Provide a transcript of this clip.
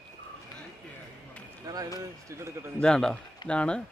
ഇതാണ്ടോ, ഇതാണ്.